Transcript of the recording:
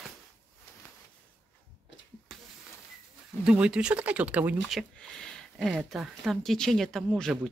Думаєте, що така тітка вонюча? Это, там течение там може бути.